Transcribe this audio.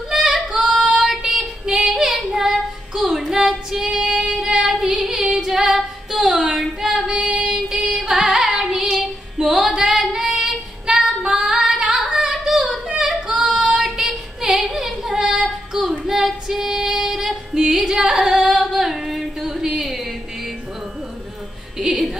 కోటి నేల కులచేర నిజ తోంట వెంటి వాణి మోదనై నమారాతుల కోటి నేల కులచేర నిజ వంటు రీతి.